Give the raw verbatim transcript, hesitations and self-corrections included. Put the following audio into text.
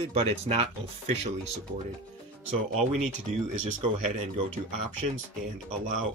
But it's not officially supported. So all we need to do is just go ahead and go to options and allow.